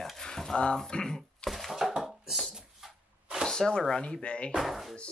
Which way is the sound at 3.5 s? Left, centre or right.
Centre.